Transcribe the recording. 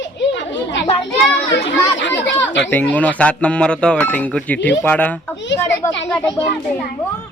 તો ટીંગુનો 7 નંબર હતો. હવે ટીંગુ ચિઠ્ઠી ઉપાડે.